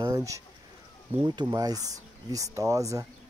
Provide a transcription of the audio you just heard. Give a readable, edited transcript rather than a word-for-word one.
Grande, muito mais vistosa.